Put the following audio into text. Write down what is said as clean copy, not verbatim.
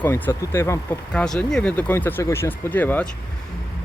Końca. Tutaj Wam pokażę, nie wiem do końca, czego się spodziewać.